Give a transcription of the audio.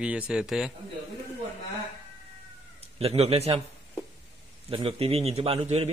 CRT. Lật ngược lên xem. Lật ngược tivi nhìn cho ba nút dưới để biết.